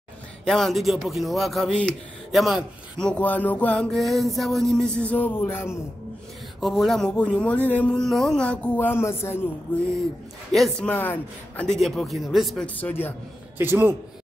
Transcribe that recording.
Yeah man, DJ Pokino wakabi. Yeah man, mukwano gwange nsaba onyimisiza obulamu. Obulamu bunyuma olire muno nga kuwa amasanyu gwe. Yes man, and DJ Pokino, respect soldier. Kyekimu.